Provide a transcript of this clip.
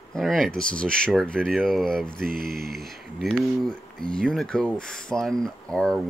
Alright, this is a short video of the new Unico Fun R1.